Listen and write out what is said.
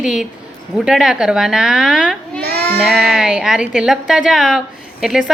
રીત ઘૂંટડા કરવાના નહીં. આ રીતે લખતા જાઓ એટલે.